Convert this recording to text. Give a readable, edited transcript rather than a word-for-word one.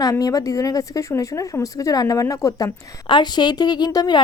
আমি আবার দিদুনের কাছ থেকে শুনে শুনে সমস্ত কিছু রান্নাবান্না করতাম। আর সেই থেকে কিন্তু আমি।